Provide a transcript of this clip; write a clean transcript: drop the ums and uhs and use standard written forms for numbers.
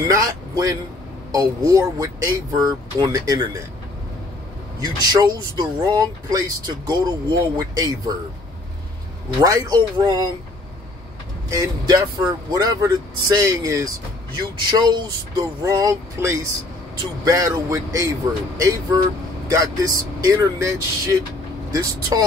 Not win a war with Aye Verb on the internet. You chose the wrong place to go to war with Aye Verb. Right or wrong, endeavor, whatever the saying is, you chose the wrong place to battle with Aye Verb. Aye Verb got this internet shit, this talk.